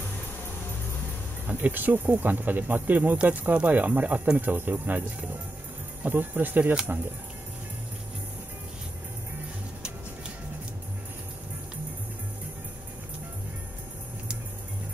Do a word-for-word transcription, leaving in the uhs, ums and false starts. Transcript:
あの液晶交換とかでバッテリーもう一回使う場合はあんまり温めちゃうと良くないですけど、まあ、どうせこれ捨てるやつなんで。